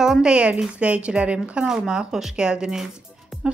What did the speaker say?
Salam dəyərli izləyicilərim, kanalıma xoş gəldiniz.